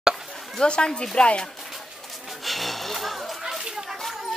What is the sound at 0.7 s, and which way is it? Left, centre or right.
Speech, left.